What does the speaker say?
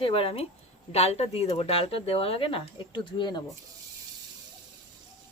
এবার আমি ডালটা দিয়ে দেবো। ডালটা দেওয়ার আগে না একটু ধুয়ে নেব।